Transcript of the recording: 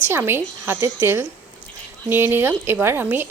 আমি হাতে তেল নিয়ে নিলাম। এবার আমি